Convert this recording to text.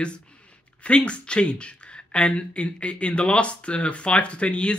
Things change. And in the last 5 to 10 years,